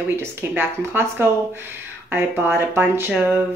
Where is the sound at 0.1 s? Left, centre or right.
Right.